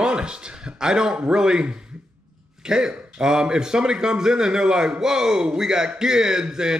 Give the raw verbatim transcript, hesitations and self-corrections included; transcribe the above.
Honest, I don't really care. Um, if somebody comes in and they're like, whoa, we got kids and